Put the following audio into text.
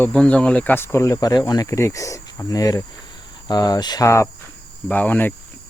বন জঙ্গলে কাজ করলে পারে অনেক রিস্ক, আপনার সাপ বা অনেক।